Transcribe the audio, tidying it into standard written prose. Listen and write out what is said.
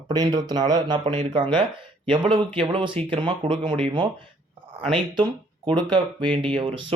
அப்படின்றதுனால என்ன பண்ணியிருக்காங்க, எவ்வளவுக்கு எவ்வளவு சீக்கிரமாக கொடுக்க முடியுமோ அனைத்தும் கொடுக்க வேண்டிய ஒரு.